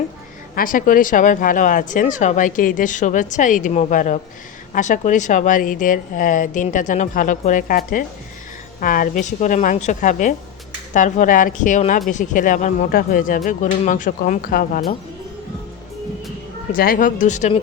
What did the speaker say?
আশা করি সবাই ভালো আছেন। সবাইকে ঈদের শুভেচ্ছা, ঈদ মোবারক। আশা করি সবার ঈদের দিনটা যেন ভালো করে কাটে। আর বেশি করে মাংস খাবে, তারপরে আর খেয়েও না, বেশি খেলে আবার মোটা হয়ে যাবে। গরুর মাংস কম খাওয়া ভালো। যাই হোক, দুষ্টমি।